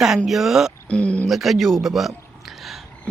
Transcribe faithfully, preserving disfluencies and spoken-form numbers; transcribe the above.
ทางเยอะ อืม แล้วก็อยู่แบบว่า